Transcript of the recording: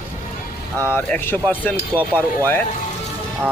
R 100% copper wire.